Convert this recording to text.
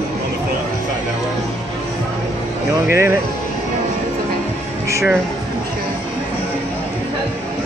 On the front side that way. You want to get in it? No, it's okay. Sure. I'm sure.